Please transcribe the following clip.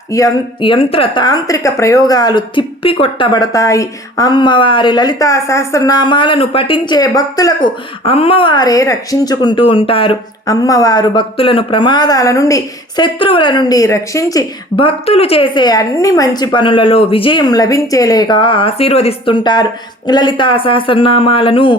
యంత్ర తాంత్రిక ప్రయోగాలు తిప్పికొట్టబడతాయి. అమ్మవారి లలితా సహస్రనామాలను పఠించే భక్తులకు అమ్మవారే రక్షించుకుంటూ ఉంటారు. అమ్మవారు భక్తులను ప్రమాదాల నుండి, శత్రువుల నుండి రక్షించి భక్తులు చేసే అన్ని మంచి పనులలో విజయం లభించేలేగా ఆశీర్వదిస్తుంటారు. లలితా సహస్రనామాలను.